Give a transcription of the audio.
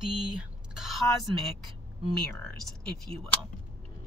The cosmic mirrors, if you will.